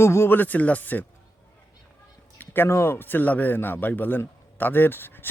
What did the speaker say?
ভুয়ো বলে চিল্লাচ্ছে। কেন চিল্লাবে না ভাই বলেন? তাদের।